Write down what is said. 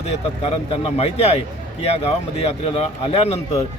येतात, कारण त्यांना माहिती आहे की या गावामध्ये यात्रेला आल्यानंतर.